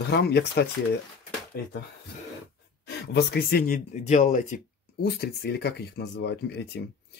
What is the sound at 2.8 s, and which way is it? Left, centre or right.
Speech, left.